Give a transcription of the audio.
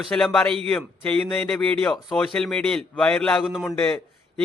കുശലം പറയുകയും ചെയ്യുന്നതിന്റെ വീഡിയോ സോഷ്യൽ മീഡിയയിൽ വൈറലാകുന്നുമുണ്ട്.